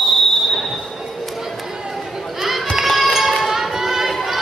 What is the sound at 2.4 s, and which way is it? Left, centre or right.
Run, centre.